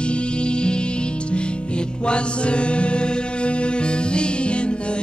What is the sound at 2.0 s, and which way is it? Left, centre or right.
Music, left.